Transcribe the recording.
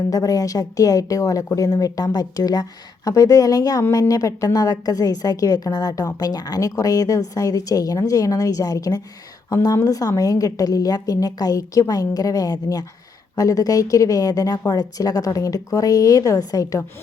എന്താ പറയുക, ശക്തിയായിട്ട് ഓലക്കൊടിയൊന്നും വെട്ടാൻ പറ്റില്ല. അപ്പോൾ ഇത് അല്ലെങ്കിൽ അമ്മ എന്നെ പെട്ടെന്ന് അതൊക്കെ സൈസാക്കി വെക്കണതാട്ടോ. അപ്പം ഞാൻ കുറേ ദിവസമായി ഇത് ചെയ്യണം ചെയ്യണമെന്ന് വിചാരിക്കണ്. ഒന്നാമത് സമയം കിട്ടലില്ല. പിന്നെ കൈക്ക് ഭയങ്കര വേദനയാണ്. വലത് കൈക്കൊരു വേദന കുഴച്ചിലൊക്കെ തുടങ്ങിയിട്ട് കുറേ ദിവസമായിട്ടോ.